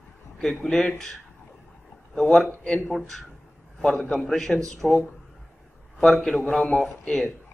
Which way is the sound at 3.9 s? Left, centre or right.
Centre.